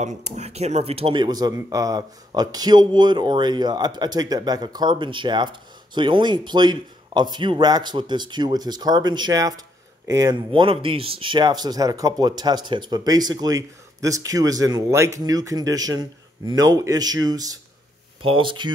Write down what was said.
I can't remember if he told me it was a Kielwood or I take that back, a carbon shaft. So he only played a few racks with this cue with his carbon shaft, and one of these shafts has had a couple of test hits. But basically, this cue is in like new condition, no issues. Paul's cue.